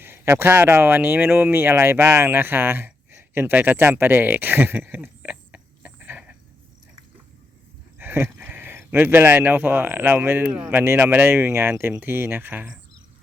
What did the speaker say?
กับข้าวเราวันนี้ไม่รู้มีอะไรบ้างนะคะ ขึ้นไปกระจำประเดก ไม่เป็นไรเนาะเพราะเราไม่วันนี้เราไม่ได้มีงานเต็มที่นะคะ